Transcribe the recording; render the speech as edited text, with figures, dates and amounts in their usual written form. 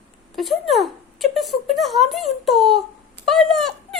แต่ฉันน่ะจะไปฝึกเป็นทหารที่อื่นต่อ ไปละ